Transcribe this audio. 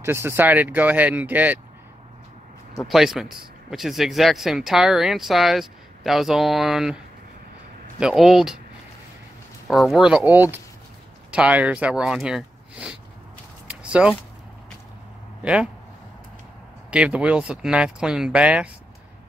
Just decided to go ahead and get replacements, which is the exact same tire and size that was on the old, or were the old tires that were on here. So, yeah, gave the wheels a nice clean bath.